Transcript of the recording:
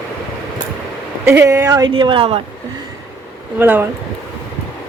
এ হয়নি, এবার আবার, এবার আবার।